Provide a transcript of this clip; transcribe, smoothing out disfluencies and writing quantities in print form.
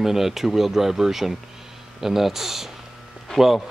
In a two-wheel drive version, and that's, well,